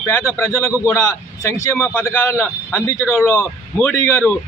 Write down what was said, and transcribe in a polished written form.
పేద ప్రజలకు కూడా సంక్షేమ పథకాలను అందించడంలో మోడీ గారు.